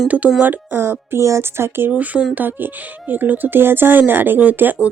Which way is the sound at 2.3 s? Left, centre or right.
Right.